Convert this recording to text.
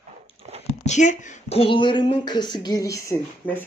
Ki kollarımın kası gelişsin. Mesela.